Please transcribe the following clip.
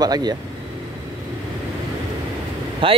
Lagi ya. Hai.